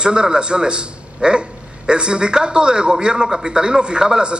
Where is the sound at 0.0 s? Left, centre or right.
Right.